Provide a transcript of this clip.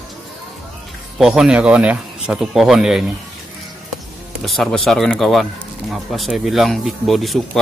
Pohon ya kawan ya, satu pohon ya ini. Besar-besar ini kawan. Mengapa saya bilang big body super?